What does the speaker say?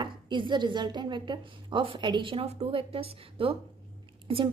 Is the resultant vector of addition of two vectors. तो